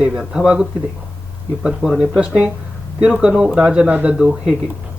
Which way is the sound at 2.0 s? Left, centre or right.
Centre.